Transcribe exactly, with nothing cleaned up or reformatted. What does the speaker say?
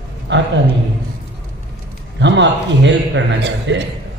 आता नहीं है। हम आपकी हेल्प करना चाहते हैं।